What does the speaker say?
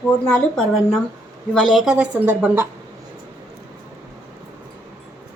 పూర్ణాలు పరవన్నం ఇవాళ ఏకాదశి సందర్భంగా.